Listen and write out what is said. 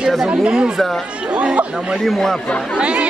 Tazungumza na mwalimu hapa.